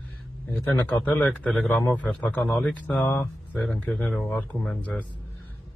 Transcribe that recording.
Եթե նկատել եք, Telegram-ով հերթական ալիքն է, ձեր ընկերները ուղարկում են ձեզ։